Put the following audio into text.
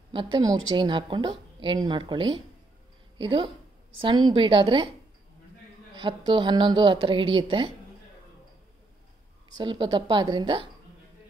ಮತ್ತು 3 ಚೈನ್ ಹಾಕ್ಕೊಂಡು ಎಂಡ್ ಮಾಡ್ಕೊಳ್ಳಿ. ಇದು ಸಣ್ಣ ಬೀಡಾದರೆ 10, 11 ಆ ಥರ ಹಿಡಿಯುತ್ತೆ. ಸ್ವಲ್ಪ ದಪ್ಪ ಆದ್ದರಿಂದ.